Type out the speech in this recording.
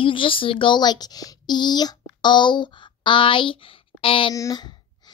You just go like EOIN.